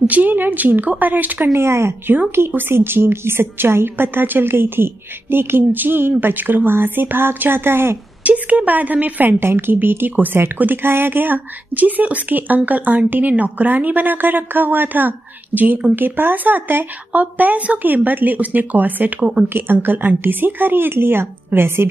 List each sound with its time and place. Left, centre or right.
0.0 s speech: right
1.5 s speech: right
2.3 s a woman's voice: right
8.2 s a woman's voice: right
9.4 s a woman's voice: right
17.1 s speech: right
19.5 s a woman's voice: right